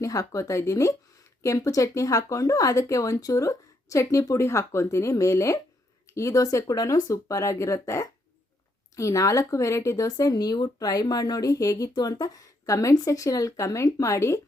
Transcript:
ಹಾಕ್ಕೋತಾ ಇದ್ದೀನಿ. ಕೆಂಪು ಚಟ್ನಿ ಹಾಕ್ಕೊಂಡು ಅದಕ್ಕೆ ಒಂಚೂರು ಚಟ್ನಿ ಪುಡಿ ಹಾಕ್ಕೊತೀನಿ ಮೇಲೆ. ಈ ದೋಸೆ ಕೂಡ ಸೂಪರಾಗಿರುತ್ತೆ. ಈ 4 ವೆರೈಟಿ ದೋಸೆ ನೀವು ಟ್ರೈ ಮಾಡಿ ನೋಡಿ, ಹೇಗಿತ್ತು ಅಂತ ಕಮೆಂಟ್ ಸೆಕ್ಷನಲ್ಲಿ ಕಮೆಂಟ್ ಮಾಡಿ.